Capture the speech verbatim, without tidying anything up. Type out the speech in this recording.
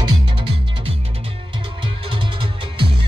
(no speech)